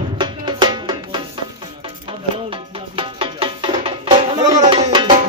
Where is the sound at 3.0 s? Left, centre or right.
Centre.